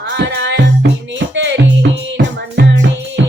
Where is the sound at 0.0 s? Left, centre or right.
Right.